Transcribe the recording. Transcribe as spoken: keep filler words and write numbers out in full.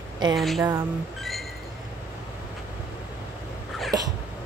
And, um, eh.